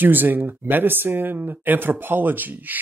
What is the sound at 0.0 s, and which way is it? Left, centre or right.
Speech, right.